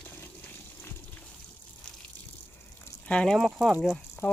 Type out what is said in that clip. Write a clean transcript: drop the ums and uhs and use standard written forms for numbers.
หาแนวมาครอบอยู่เพราะ